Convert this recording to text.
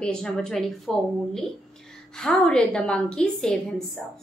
Page number 24 only. How did the monkey save himself?